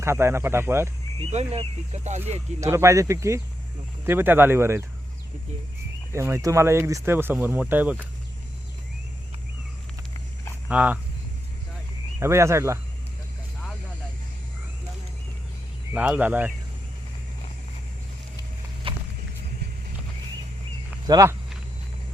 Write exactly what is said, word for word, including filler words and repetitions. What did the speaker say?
खाताय ना फटाफट. ही बघ ना, पिकत आली आहे ती. तुला पाहिजे पिक्की? ते पण त्या जालीवर आहेत. किती आहे? ते माहिती तुम्हाला एक दिसतंय बघ समोर, मोठा आहे बघ. हा, हे बघ या साईडला. लाल झालाय. लाल झालाय. चला.